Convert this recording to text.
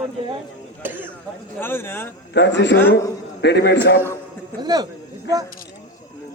Fancy showroom, readymade shop.